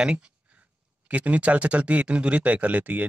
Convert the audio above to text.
यानी कितनी चाल से चलती है, इतनी दूरी तय कर लेती है।